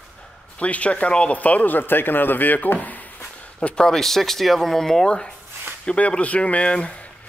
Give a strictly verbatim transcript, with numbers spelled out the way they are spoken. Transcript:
Please check out all the photos I've taken of the vehicle. There's probably sixty of them or more. You'll be able to zoom in.